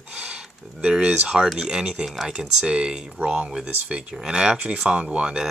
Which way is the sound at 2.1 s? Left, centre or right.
Centre.